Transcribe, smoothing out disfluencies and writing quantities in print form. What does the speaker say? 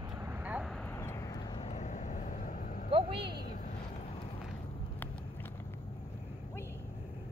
Out. Go weave. Weave.